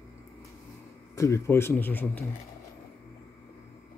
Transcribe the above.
Could be poisonous or something.